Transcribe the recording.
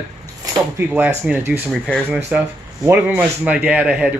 A couple people asked me to do some repairs on their stuff. One of them was my dad. I had to